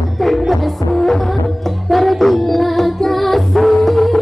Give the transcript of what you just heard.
Akan bersua. Pergilah kasih.